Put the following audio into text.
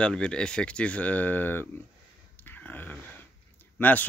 Bir effektiv məhsul.